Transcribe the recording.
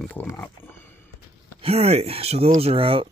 And pull them out. All right, so those are out.